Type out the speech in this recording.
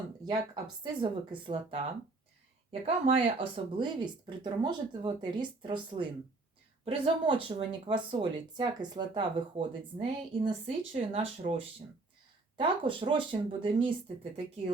Як абсцизова кислота, яка має особливість приторможувати ріст рослин. При замочуванні квасолі ця кислота виходить з неї і насичує наш розчин. Також розчин буде містити такі